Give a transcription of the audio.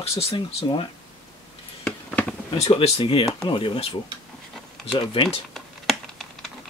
This thing, something like that. And it's got this thing here. I've no idea what that's for. Is that a vent?